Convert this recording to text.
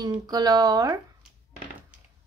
Color.